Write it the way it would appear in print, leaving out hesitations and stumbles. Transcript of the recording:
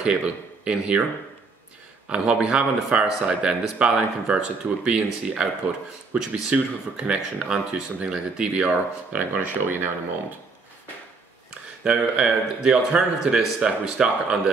Cable in here. And what we have on the far side then, this Ballan converts it to a BNC output, which would be suitable for connection onto something like a DVR that I'm going to show you now in a moment. Now, the alternative to this that we stock on